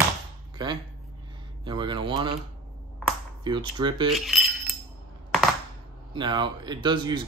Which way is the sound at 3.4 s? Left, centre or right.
Centre.